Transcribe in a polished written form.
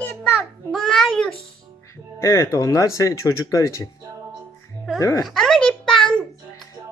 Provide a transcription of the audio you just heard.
Bak bunlar 100. Evet, onlar çocuklar için. Değil mi? Ama ben.